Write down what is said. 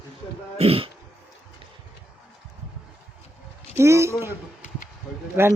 ഈ.